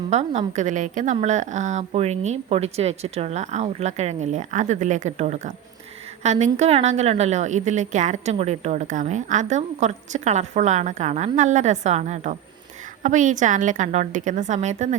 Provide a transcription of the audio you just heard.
നമുക്കിതിലേക്ക് നമ്മൾ പുഴുങ്ങി പൊടിച്ച് വെച്ചിട്ടുള്ള ആ ഉരുളക്കിഴങ്ങില്ലേ, അത് ഇതിലേക്ക് ഇട്ട് കൊടുക്കാം. നിങ്ങൾക്ക് വേണമെങ്കിലുണ്ടല്ലോ ഇതിൽ ക്യാരറ്റും കൂടി ഇട്ട് കൊടുക്കാമേ. അതും കുറച്ച് കളർഫുള്ളാണ് കാണാൻ, നല്ല രസമാണ് കേട്ടോ. അപ്പോൾ ഈ ചാനൽ കണ്ടുകൊണ്ടിരിക്കുന്ന സമയത്ത്.